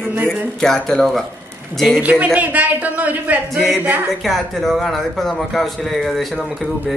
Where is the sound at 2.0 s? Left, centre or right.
Centre.